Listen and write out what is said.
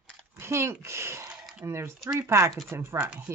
Pink, and there's 3 pockets in front here.